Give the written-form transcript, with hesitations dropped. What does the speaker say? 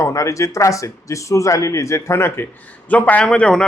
होणारे जे त्रास आहेत, जी सूज आलेली, जे ठणक आहे, जो पायामध्ये होणार.